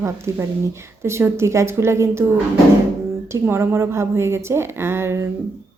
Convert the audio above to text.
ভাবতে পারিনি। তো সত্যি গাছগুলো কিন্তু মানে ঠিক মরো মরো ভাব হয়ে গেছে। আর।